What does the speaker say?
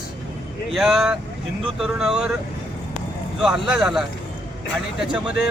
या हिंदू तरुणावर जो हल्ला झाला आणि त्याच्यामध्ये.